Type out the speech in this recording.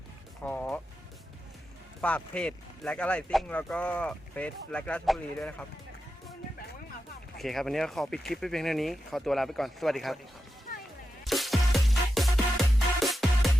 ขอ ฝากเพจแลกอะไรซิ่งแล้วก็เฟซแลกราชบุรีด้วยนะครับ โอเคครับวันนี้ก็ขอปิดคลิปไปเพียงเท่านี้ ขอตัวลาไปก่อน สวัสดีครับ สวัสดีครับ